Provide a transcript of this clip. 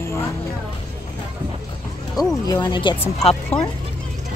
Oh, you want to get some popcorn?